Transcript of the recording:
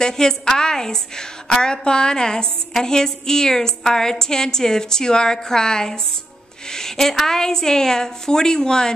That his eyes are upon us and his ears are attentive to our cries. In Isaiah 41,